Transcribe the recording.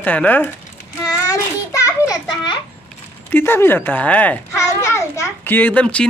है ना? हाँ, तीता भी रहता है। तीता भी रहता है? हल्का हल्का। कि एकदम चीनी।